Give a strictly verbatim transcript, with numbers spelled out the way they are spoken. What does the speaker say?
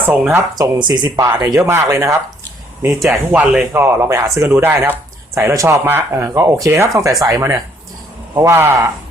ส่งนะครับ ส่ง สี่สิบ บาทเนี่ยเยอะมากเลยนะครับ มีแจกทุกวันเลยก็ลองไปหาซื้อกันดูได้นะครับ ใส่แล้วชอบมากเออก็โอเคครับตั้งแต่ใส่มาเนี่ย เพราะว่า